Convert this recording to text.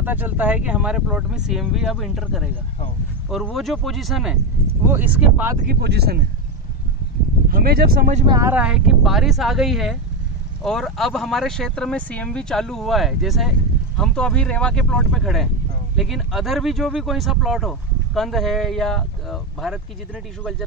पता चलता है कि हमारे प्लॉट में सीएमवी अब इंटर करेगा। और वो जो पोजीशन है वो इसके बाद की पोजीशन है। हमें जब समझ में आ रहा है कि बारिश आ गई है और अब हमारे क्षेत्र में सीएमवी चालू हुआ है, जैसे हम तो अभी रेवा के प्लॉट पे खड़े हैं, लेकिन अदर भी जो भी कोई सा प्लॉट हो, कंद है या भारत की जितने टिश्यू कल्चर।